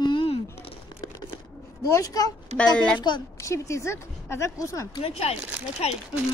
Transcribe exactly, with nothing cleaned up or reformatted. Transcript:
М-м. Дочка, так немножко щипит язык, а так вкусно. В начале, в начале.